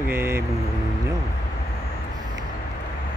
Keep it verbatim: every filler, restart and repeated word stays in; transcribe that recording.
의 문구는요.